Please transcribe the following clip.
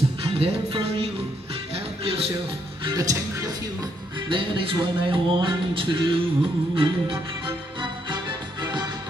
I'm there for you. Help yourself, take a few. That is what I want to do.